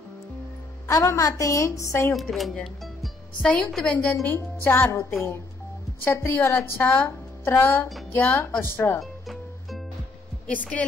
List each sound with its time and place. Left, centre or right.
0.8 s a woman's voice: left
2.1 s a woman's voice: centre
2.5 s music: centre
3.4 s a woman's voice: centre
4.6 s a woman's voice: left
9.0 s music: centre
10.4 s a woman's voice: centre